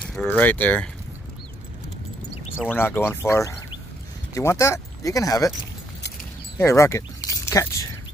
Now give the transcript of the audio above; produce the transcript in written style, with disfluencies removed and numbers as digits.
Right there. So we're not going far. Do you want that? You can have it. Here, Rocket. Catch.